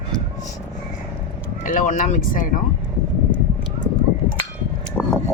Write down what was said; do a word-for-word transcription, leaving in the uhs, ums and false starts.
எல்லாம் ஒன்றா மிக்ஸ் ஆகிடும்.